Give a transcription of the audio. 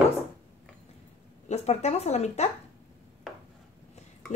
Los partemos a la mitad.